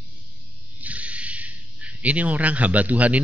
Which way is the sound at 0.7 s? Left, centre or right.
Right.